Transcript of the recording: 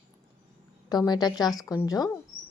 Tomato sauce கொஞ்சம்.